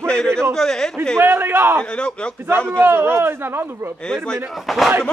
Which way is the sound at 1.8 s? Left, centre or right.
Centre.